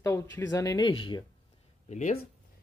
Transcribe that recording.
Está utilizando a energia, beleza?